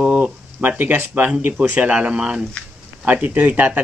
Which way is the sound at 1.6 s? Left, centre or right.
Right.